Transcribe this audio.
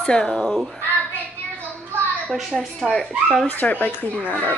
So, where should I start? I should probably start by cleaning that up.